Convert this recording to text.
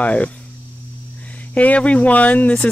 Hey everyone, this is